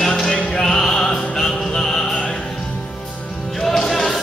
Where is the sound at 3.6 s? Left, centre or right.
Centre.